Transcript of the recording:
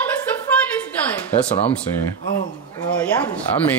As the front is done. That's what I'm saying. Oh my God, y'all just.